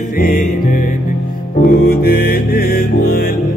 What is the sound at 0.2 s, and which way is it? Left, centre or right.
Music, left.